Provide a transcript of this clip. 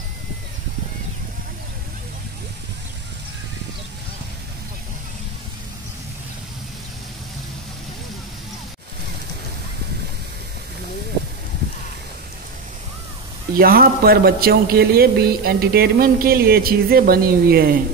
यहाँ पर बच्चों के लिए भी एंटरटेनमेंट के लिए चीज़ें बनी हुई है।